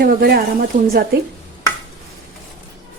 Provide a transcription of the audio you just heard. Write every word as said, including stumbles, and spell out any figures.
वगैरे आरामात होऊन जाते.